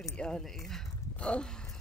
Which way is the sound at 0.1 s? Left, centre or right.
Centre.